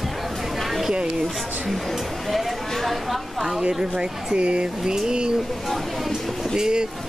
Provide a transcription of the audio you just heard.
Que é este. Aí ele vai ter vinho preto.